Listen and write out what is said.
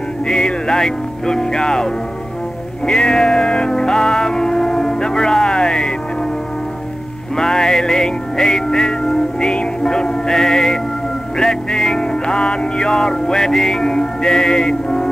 Delights to shout, "Here comes the bride." Smiling faces seem to say, "Blessings on your wedding day."